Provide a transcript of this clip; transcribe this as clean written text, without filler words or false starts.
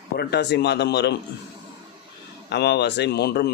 புரட்டாசி மாதம் வரும் அமாவாசை மூன்றும்.